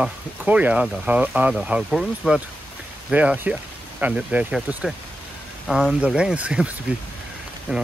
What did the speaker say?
Korea are the hull problems, but they are here and they are here to stay. And the rain seems to be,